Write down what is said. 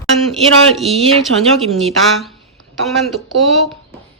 1월 2일 저녁입니다. 떡만둣국.